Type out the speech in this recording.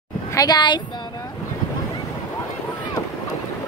Hi guys.